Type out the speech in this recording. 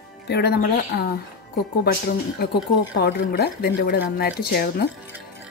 അപ്പോൾ ഇവിടെ നമ്മൾ കൊക്കോ ബട്ടറും കൊക്കോ പൗഡറും കൂടെ ഇതിന്റെ കൂടെ നന്നായിട്ട് ചേർന്ന്.